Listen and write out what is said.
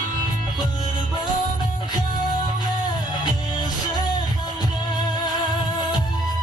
फोरबो नोंखौनो गोसोखांगोन।